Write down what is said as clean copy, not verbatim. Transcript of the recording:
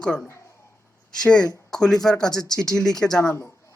করলো। সে খলিফার কাছে চিঠি লিখে জানালো।